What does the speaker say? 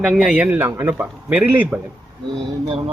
Lang niya, yan lang. Ano pa? May relay ba yan? Meron.